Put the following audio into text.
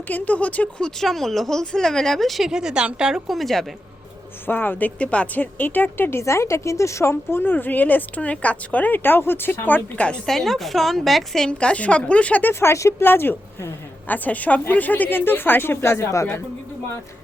কিন্তু হচ্ছে খুচরা মূল্য, হোলসেল অ্যাভেলেবেল, সেক্ষেত্রে দামটা আরও কমে যাবে। ওয়াও, দেখতে পাচ্ছেন এটা একটা ডিজাইন, এটা কিন্তু সম্পূর্ণ রিয়েল স্টোনের কাজ করা। এটাও হচ্ছে কট কাজ, তাই না? Front back same কাজ, সবগুলোর সাথে ফার্সি প্লাজো। হ্যাঁ। আচ্ছা, সবগুলোর সাথে কিন্তু ফার্সি প্লাজো পাবেন। এখন কিন্তু।